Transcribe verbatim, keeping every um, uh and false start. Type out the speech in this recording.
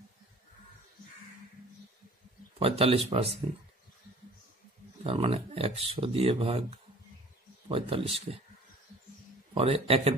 পঁয়তাল্লিশ পার্সেন্ট, তার মানে একশো দিয়ে ভাগ পঁয়তাল্লিশকে, পরে একের।